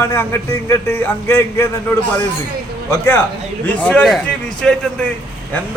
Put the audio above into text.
അങ്ങട്ട് ഇങ്ങട്ട് അങ്ങേ ഇങ്ങേ എന്നോട് പറയരുത്. ഓക്കെ, വിഷുവായിട്ട് എന്ത്?